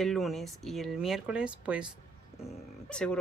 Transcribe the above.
El lunes y el miércoles, pues seguro.